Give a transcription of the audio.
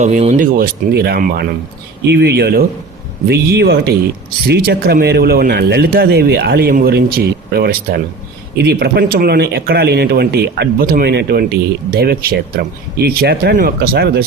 మీ ముందుకు వస్తుంది రాంబాణం. ఈ వీడియోలో 1001 శ్రీచక్రమేరువులో ఉన్న లలితాదేవి ఆలయం గురించి వివరిస్తాను. ఇది ప్రపంచంలోనే ఎక్కడా లేనటువంటి అద్భుతమైనటువంటి దైవక్షేత్రం. ఈ క్షేత్రాన్ని ఒక్కసారి